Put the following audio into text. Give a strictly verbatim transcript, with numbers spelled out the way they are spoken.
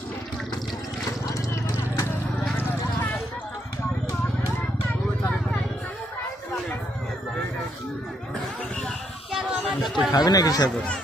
মিষ্টি খাবি নাকি সাগর?